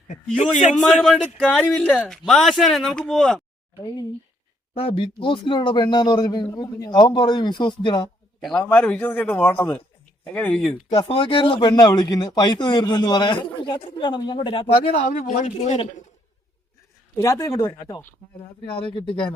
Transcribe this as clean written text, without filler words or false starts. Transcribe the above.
അയ്യോ, ഇവന്മാര് പറഞ്ഞിട്ട് കാര്യമില്ല. ഭാഷനെ നമുക്ക് പോവാം. ബിഗ് ബോസിലുള്ള പെണ്ണാന്ന് പറഞ്ഞപ്പോ അവൻ പറഞ്ഞു വിശ്വസിച്ചടാ. ഞങ്ങളന്മാര് വിശ്വസിച്ചിട്ട് പോണത് എങ്ങനെ ഇരിക്കും? കസവക്കേരിലെ പെണ്ണാ വിളിക്കുന്നത്, പൈസ തീർന്നെന്ന് പറയാൻ. രാത്രി കാണാം ഞങ്ങളുടെ രാത്രി. മതിയടാ, അവര് പോയി പോയി. രാത്രി കൊണ്ട് വരാം കേട്ടോ. രാത്രി ആരെ കിട്ടിക്കാൻ.